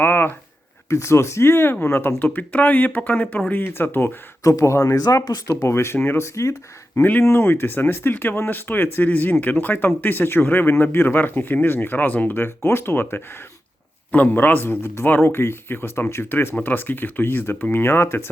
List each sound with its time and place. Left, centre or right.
0.0 s a sound: left
0.9 s speech: left
3.5 s a man's voice: left
4.4 s speech: left
4.9 s a man's voice: left
7.1 s a man's voice: left